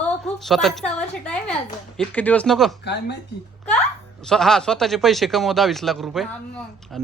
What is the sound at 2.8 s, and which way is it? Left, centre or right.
Speech, left.